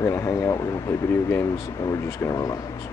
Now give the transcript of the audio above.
We're going to hang out, we're going to play video games, and we're just going to relax.